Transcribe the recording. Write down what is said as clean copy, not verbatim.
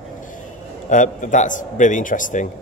That's really interesting.